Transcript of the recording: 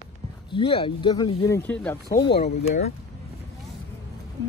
Yeah, you definitely didn't kidnap someone over there.